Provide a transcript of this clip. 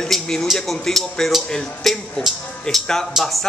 Disminuye contigo, pero el tempo está basado.